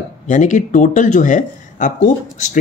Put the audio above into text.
यानी कि टोटल जो है आपको।